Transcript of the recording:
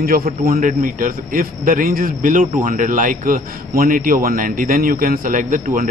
Of 200 meters. If the range is below 200, like 180 or 190, then you can select the 200.